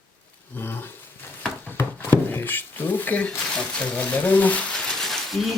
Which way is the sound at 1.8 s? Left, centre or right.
Left.